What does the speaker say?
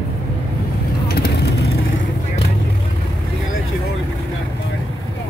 I let you hold it, but you're not invited.